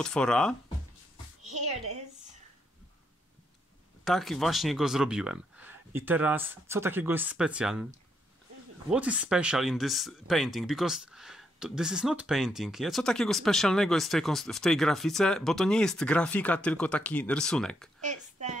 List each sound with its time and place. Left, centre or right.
0.0 s speech: centre
4.0 s speech: centre
8.9 s speech: centre
18.0 s a woman's voice: centre